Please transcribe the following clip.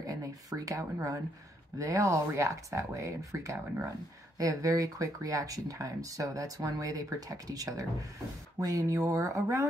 And they freak out and run. They all react that way and freak out and run. They have very quick reaction times, so that's one way they protect each other. When you're around